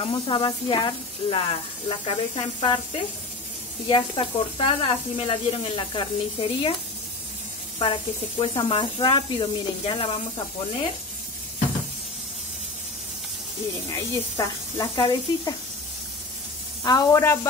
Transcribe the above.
Vamos a vaciar la cabeza en partes. Ya está cortada, así me la dieron en la carnicería para que se cueza más rápido. Miren, ya la vamos a poner. Miren, ahí está la cabecita. Ahora